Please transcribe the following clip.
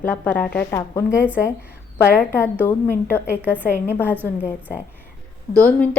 आपला पराठा टाकून घ्यायचा आहे. पराठा 2 मिनटं एका साईडने भाजून घ्यायचा आहे. 2 मिनटं.